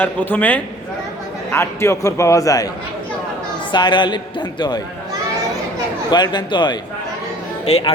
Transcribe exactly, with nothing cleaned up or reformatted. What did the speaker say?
প্রথমে আটটি অক্ষর পাওয়া যায়, চার আলিফ টানতে হয়। কয় টানতে হয়? এই।